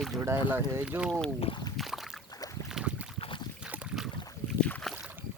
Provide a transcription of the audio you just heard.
જોડાયેલા છે જો.